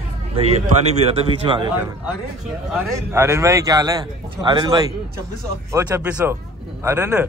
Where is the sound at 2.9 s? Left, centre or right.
Centre.